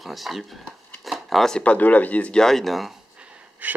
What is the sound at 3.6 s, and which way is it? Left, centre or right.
Wheeze, centre.